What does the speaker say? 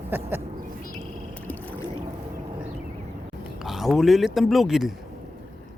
Kahuli ulit ng bluegill.